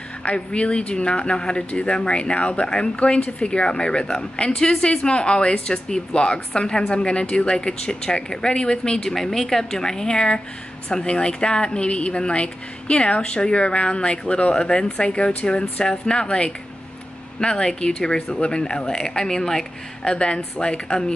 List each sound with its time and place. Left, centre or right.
0.2 s speech: left